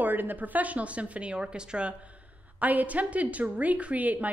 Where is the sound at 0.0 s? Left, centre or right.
Right.